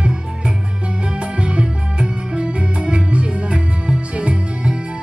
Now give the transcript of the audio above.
Sheila, Sheila.